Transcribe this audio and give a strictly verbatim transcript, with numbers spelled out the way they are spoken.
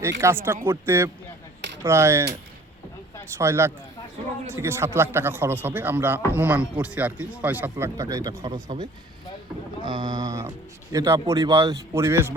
এই কাজটা করতে প্রায় ছয় লাখ থেকে সাত লাখ টাকা খরচ হবে, আমরা অনুমান করছি আর কি, ছয় সাত লাখ টাকা এটা খরচ হবে। আহ, এটা পরিবার পরিবেশ।